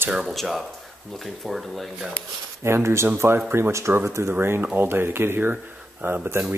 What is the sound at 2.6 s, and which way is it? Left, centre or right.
Speech, right.